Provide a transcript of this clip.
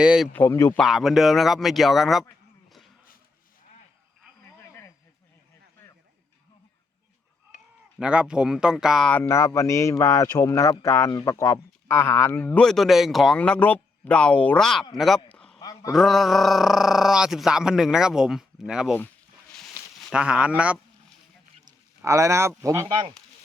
ผมอยู่ป่าเหมือนเดิมนะครับ ไม่เกี่ยวกันครับ นะครับ ผมต้องการนะครับ วันนี้มาชมนะครับ การประกอบอาหารด้วยตนเองของนักรบเหล่าราบนะครับร13,001นะครับ ผมนะครับผม ทหารนะครับ อะไรนะครับ ผม บัง